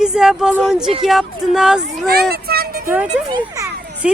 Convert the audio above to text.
Güzel baloncuk yaptı Nazlı. Gördün mü?